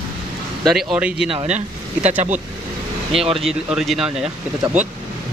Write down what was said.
Dari originalnya kita cabut. Ini originalnya ya, kita cabut.